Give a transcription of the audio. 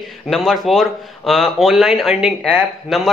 Number 4 online earning app. Number